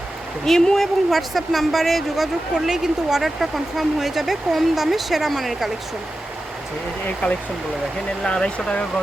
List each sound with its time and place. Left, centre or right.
0.4 s speech: centre
8.2 s speech: centre